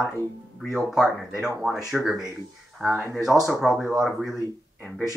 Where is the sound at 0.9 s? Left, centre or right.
Centre.